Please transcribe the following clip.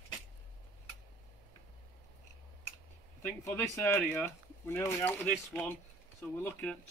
I think for this area, we're nearly out of this one, so we're looking at